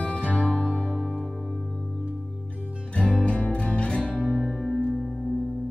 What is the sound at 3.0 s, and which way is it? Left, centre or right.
Music, left.